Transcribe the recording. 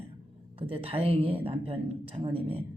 근데 다행히 남편 장로님이.